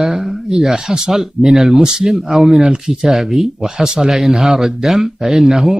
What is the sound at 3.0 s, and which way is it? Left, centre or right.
Speech, centre.